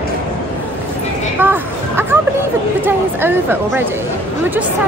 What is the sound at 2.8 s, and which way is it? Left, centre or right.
Speech, centre.